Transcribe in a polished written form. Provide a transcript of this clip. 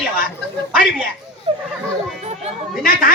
வாடிப்பியா என்ன?